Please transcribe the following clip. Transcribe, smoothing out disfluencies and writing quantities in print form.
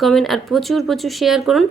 Comment আর প্রচুর প্রচুর share করুন।